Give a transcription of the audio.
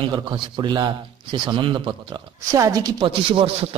ତାଙ୍କର ଖସି ପଡ଼ିଲା ସେ ସନନ୍ଦ ପତ୍ର। ସେ ଆଜିକି 25 ବର୍ଷ।